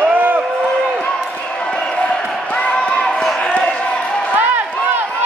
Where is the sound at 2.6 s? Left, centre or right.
Left.